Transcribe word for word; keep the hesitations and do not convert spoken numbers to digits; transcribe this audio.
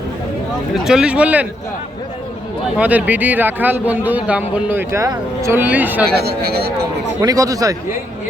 এটা চল্লিশ বললেন। আমাদের বিডি রাখাল বন্ধু দাম বললো এটা চল্লিশ হাজার। উনি কত চাই?